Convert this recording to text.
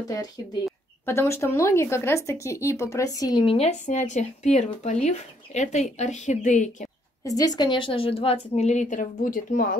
Этой орхидеи. Потому что многие как раз-таки и попросили меня снять первый полив этой орхидейки. Здесь, конечно же, 20 мл будет мало.